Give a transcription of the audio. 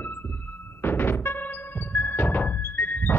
(no speech)